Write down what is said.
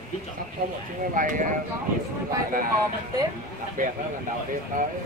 Có một chiếc máy bay gọi là đặc biệt đó, lần đầu tiên tới.